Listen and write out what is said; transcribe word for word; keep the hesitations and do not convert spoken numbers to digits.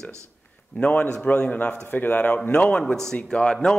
No one is brilliant enough to figure that out. No one would seek God. No